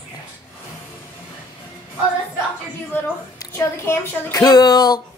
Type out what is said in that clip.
Oh, that's Dr. Dolittle. Show the cam, show the cam. Cool.